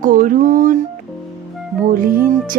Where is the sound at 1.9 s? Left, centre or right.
Right.